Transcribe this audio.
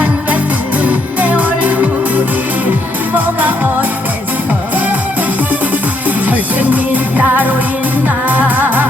같은 내 얼굴이 뭐가 어때서 절생민 따로 있나.